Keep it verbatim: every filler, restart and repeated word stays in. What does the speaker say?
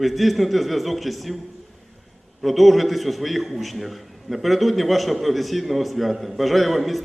Ви здійснюєте зв'язок часів, продовжуєтесь у своїх учнях. Напередодні вашого професійного свята бажаю вам міцного.